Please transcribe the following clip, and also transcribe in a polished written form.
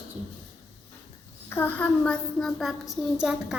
Kocham mocno babcię i dziadka.